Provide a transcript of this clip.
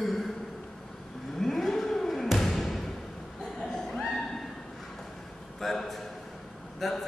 But that's